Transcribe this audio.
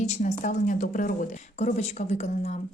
Ставлення до природи. Коробочка виконана.